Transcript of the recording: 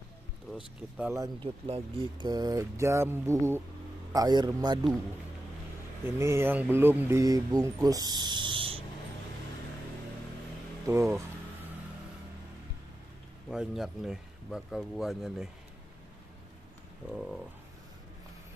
Terus kita lanjut lagi ke jambu air madu. Ini yang belum dibungkus. Tuh, banyak nih bakal buahnya nih. Oh.